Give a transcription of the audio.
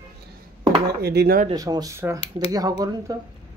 এডিনয়েডের সমস্যা, দেখি হাও করেন তো।